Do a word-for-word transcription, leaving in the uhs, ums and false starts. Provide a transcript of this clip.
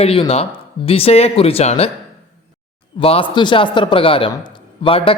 കഴിയുന്ന ദിശയെക്കുറിച്ചാണ്. വാസ്തുശാസ്ത്രപ്രകാരം വട.